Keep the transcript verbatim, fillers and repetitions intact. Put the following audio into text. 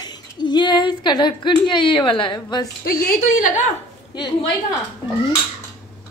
ये है इसका ढक्कन या ये वाला है बस। तो यही तो नहीं लगा, ये घुमा ही कहाँ।